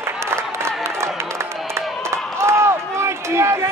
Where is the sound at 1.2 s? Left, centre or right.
Right.